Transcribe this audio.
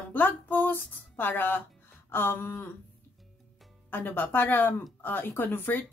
Blog posts para i-convert.